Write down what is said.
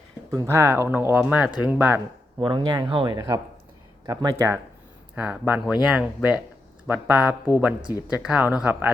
เพิ่งพาออกน้องออมมาถึงบ้านหัวน้องย่างเฮานี่นะครับ กลับมาจาก บ้านหัวย่างแวะวัดป่าปูบันจีดจะข้าวเนาะครับ